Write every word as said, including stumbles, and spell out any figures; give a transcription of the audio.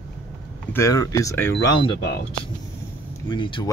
There is a roundabout. We need to wait.